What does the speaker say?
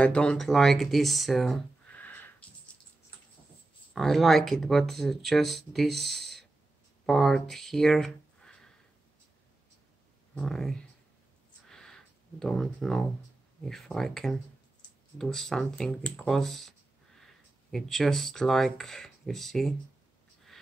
I don't like this. I like it, but just this part here, I don't know if I can do something, because it just like, you see.